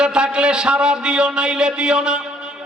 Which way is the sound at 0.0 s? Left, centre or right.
Right.